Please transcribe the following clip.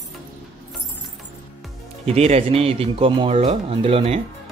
ఇది రజనీ, ఇది ఇంకో మోడల్ అందులోనే.